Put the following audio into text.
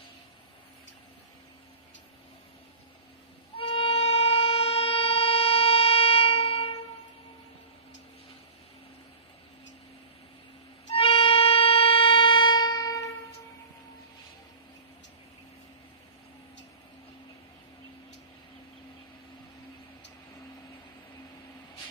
(no speech)